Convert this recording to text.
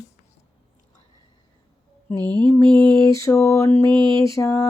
నిమేషోన్మేష.